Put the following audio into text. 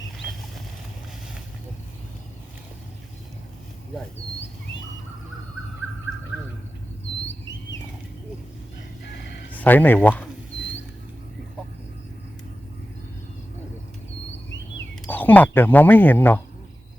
ใหญ่ ไซส์ไหนวะ ของหมัดเดี๋ยวมองไม่เห็นเนาะ